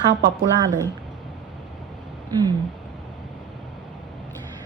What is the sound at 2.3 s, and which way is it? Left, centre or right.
Speech, centre.